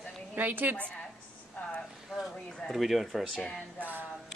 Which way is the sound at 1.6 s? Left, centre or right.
Left.